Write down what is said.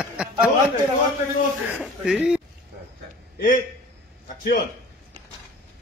Aguante, aguante, corte. Sí. Y acción.